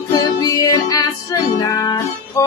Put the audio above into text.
Could be an astronaut.